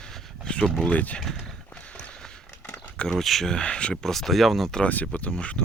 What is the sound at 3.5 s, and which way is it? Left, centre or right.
Speech, left.